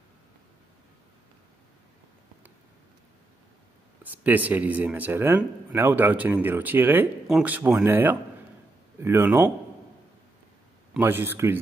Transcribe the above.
Spécialisé مثلا. نعاود عاوتاني نديرو tiret ونكتبو هنايا le nom majuscule.